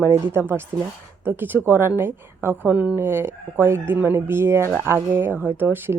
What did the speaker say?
মানে দিতাম পারছি না। তো কিছু করার নাই। এখন কয়েকদিন মানে বিয়ের আগে হয়তো।